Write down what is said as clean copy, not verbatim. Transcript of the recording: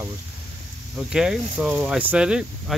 Okay, so I said it. I